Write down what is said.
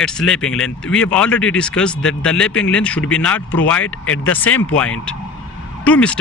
Its lapping length. We have already discussed that the lapping length should be not provided at the same point. Two mistakes.